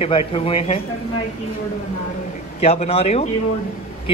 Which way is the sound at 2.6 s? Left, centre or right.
Left.